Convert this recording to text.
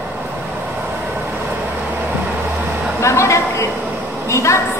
まもなく2番。